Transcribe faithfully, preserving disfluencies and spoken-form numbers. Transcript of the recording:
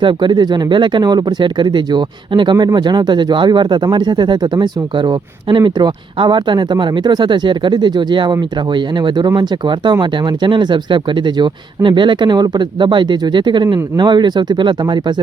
Subscribe કરી દેજો અને બેલ આઇકનને ઓલ ઉપર સેટ કરી દેજો અને કમેન્ટમાં જણાવતા જજો, આવી વાર્તા તમારી સાથે થાય તો તમે શું કરો. અને મિત્રો, આ વાર્તાને તમારા મિત્રો સાથે શેર કરી દેજો જે આવા મિત્ર હોય. અને વધુ રોમાંચક વાર્તાઓ માટે અમારી ચેનલને સબસ્ક્રાઈબ કરી દેજો અને બેલ આઇકનને ઓલ ઉપર દબાવી દેજો, જેથી કરીને નવા વિડીયો સૌથી પહેલાં તમારી પાસે.